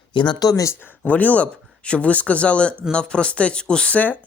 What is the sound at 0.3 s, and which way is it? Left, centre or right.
Speech, left.